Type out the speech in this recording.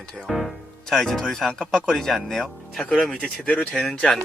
돼요. 자, 이제 더 이상 깜빡거리지 않네요. 자, 그럼 이제 제대로 되는지 안